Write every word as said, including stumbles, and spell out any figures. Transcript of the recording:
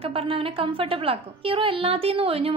ഒക്കെ പറഞ്ഞ് അവനെ കംഫർട്ടബിൾ ആക്കും. ഹീറോ എല്ലാത്തിൽ നിന്നും ഒഴിഞ്ഞു.